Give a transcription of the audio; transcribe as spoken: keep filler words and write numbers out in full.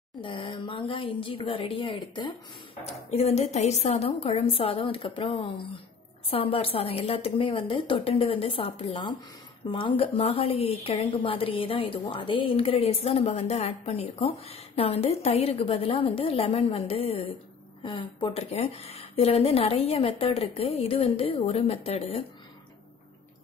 இந்த மாங்காய் இஞ்சி ரெடி ஆகிடுத்து. இது வந்து தயிர் சாதம், குழம்பு சாதம், அதுக்கப்புறம் சாம்பார் சாதம் எல்லாத்துக்குமே வந்து தொட்டுண்டு வந்து சாப்பிட்லாம். மாங்க மாகாளி கிழங்கு மாதிரியே தான் இதுவும். அதே இன்க்ரீடியன்ஸ் தான் நம்ம வந்து ஆட் பண்ணியிருக்கோம். நான் வந்து தயிருக்கு பதிலாக வந்து லெமன் வந்து போட்டிருக்கேன். இதில் வந்து நிறைய மெத்தட் இருக்குது. இது வந்து ஒரு மெத்தடு.